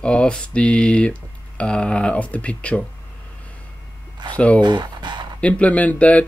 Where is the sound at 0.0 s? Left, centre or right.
Centre.